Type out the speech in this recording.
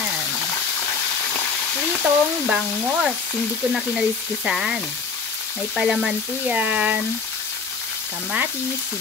Pritong bangos. Hindi ko na kinaliskisan. May palaman po yan. Kamatis,